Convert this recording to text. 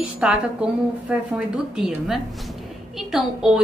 Destaca como o perfume do dia, né? Então, hoje